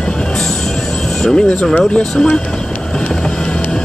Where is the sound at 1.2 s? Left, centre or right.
Centre.